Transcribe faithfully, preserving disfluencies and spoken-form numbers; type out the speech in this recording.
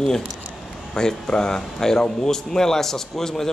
Para aerar o mosto. Não é lá essas coisas, mas é.